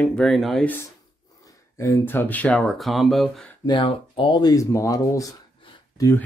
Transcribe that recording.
Very nice. And tub shower combo. Now, all these models do